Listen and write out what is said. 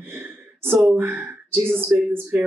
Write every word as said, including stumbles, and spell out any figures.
So Jesus spake this parable.